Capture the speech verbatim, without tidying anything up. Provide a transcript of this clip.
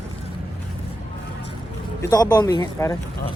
Dito ka ba umihi, pare?